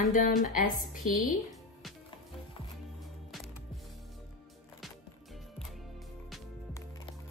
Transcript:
Gundam SP.